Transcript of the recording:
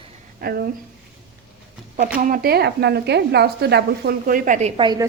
আৰু প্ৰথমতে আপোনালোকে ব্লাউজটো ডাবল ফ'ল্ড কৰি পাৰি।